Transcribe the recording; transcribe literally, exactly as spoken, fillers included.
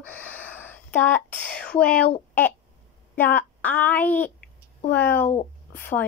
That, well, it, that I will find.